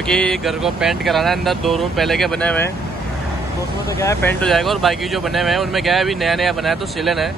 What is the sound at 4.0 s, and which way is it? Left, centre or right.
Speech, centre.